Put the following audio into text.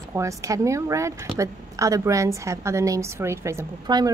Course, cadmium red, but other brands have other names for it, for example,